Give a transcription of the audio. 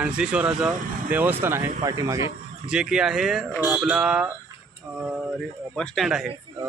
मानसीश्वराचं देवस्थान आहे पाठीमागे, जे की आहे आपला बस स्टँड आहे.